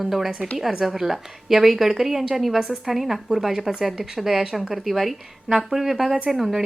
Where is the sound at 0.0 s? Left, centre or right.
Centre.